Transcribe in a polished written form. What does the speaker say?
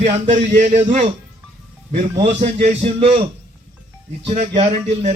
అందరికి చేయలేదు, మీరు మోసం చేసిండ్రు, ఇచ్చిన గ్యారంటీలు.